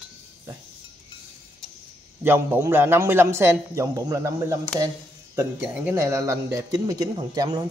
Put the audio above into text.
Đây. Dòng bụng là 55 cm, dòng bụng là 55 cm. Tình trạng cái này là lành đẹp 99% luôn.